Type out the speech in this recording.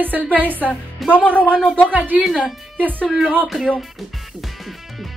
Cerveza. Vamos a robarnos dos gallinas y es un locrio.